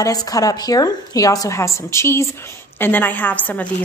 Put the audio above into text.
Lettuce cut up here. He also has some cheese. And then I have some of these.